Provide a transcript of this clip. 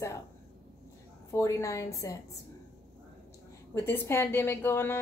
Out. 49 cents. With this pandemic going on,